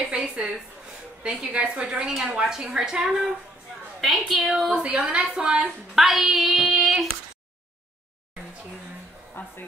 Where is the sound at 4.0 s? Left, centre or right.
Centre.